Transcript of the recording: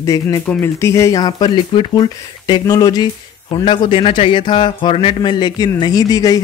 देखने को मिलती है। यहाँ पर liquid cool technology Honda को देना चाहिए था हॉर्नेट में, लेकिन नहीं दी गई।